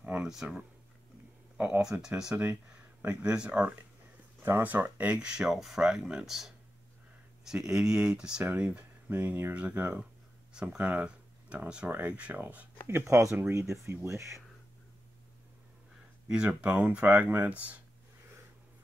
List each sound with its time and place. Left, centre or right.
0.0 s speech: centre
1.8 s speech: centre
8.5 s speech: right
10.8 s speech: right
12.8 s speech: right
16.3 s speech: centre